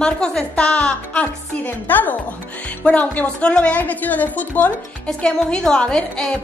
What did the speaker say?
Marcos está accidentado. Bueno, aunque vosotros lo veáis vestido de fútbol, es que hemos ido a ver.